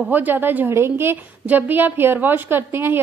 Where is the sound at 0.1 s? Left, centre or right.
Right.